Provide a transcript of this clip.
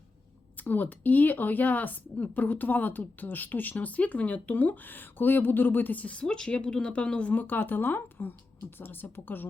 От, і я приготувала тут штучне освітлення, тому, коли я буду робити ці свочі, я буду, напевно, вмикати лампу. От зараз я покажу.